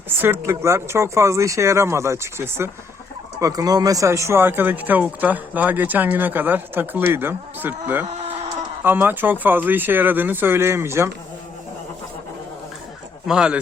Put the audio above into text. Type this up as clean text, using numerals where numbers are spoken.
Sırtlıklar çok fazla işe yaramadı açıkçası. Bakın o mesela şu arkadaki tavukta daha geçen güne kadar takılıydım sırtlığı. Ama çok fazla işe yaradığını söyleyemeyeceğim. Maalesef.